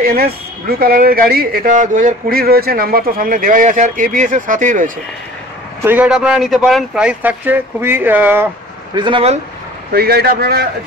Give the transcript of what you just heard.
NS blue কালারের গাড়ি, এটা 2020-র রয়েছে, নাম্বার তো সামনে দেওয়াই আছে, আর এবিএস এর সাথেই রয়েছে। তো এই গাড়িটা আপনারা নিতে পারেন, প্রাইস থাকছে খুবই রিজনেবল। তো এই গাড়িটা আপনারা